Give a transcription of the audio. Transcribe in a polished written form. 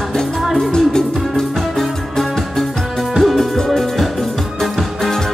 날리는 불꽃처럼.